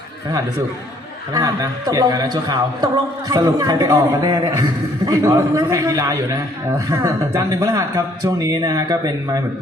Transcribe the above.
พฤหัสหรือศุกร์พฤหัสนะ ตกลง เปลี่ยนกันนะชั่วคราว ตกลงใคร สรุปใครไปออกกันแน่เนี่ย อ๋อแข่งกีฬาอยู่นะ ค่ะ จันทร์ถึงพฤหัสครับช่วงนี้นะฮะก็เป็นมา